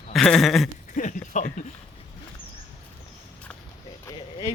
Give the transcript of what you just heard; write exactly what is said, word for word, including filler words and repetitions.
এই।